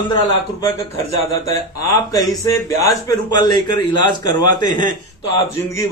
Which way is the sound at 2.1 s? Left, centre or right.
Centre.